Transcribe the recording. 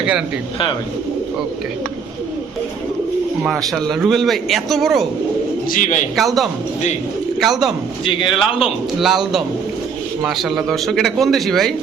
Guarantee. হ্যাঁ ভাই। ওকে, মাশাআল্লাহ। রুবেল ভাই, এত বড়? জি ভাই। কালদম? জি। কালদম? জি, এটা লালদম। লালদম, মাশাআল্লাহ। দর্শক, এটা কোন দেশি ভাই?